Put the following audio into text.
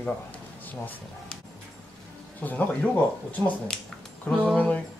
がしますね。そうですね、なんか色が落ちますね。黒染めの。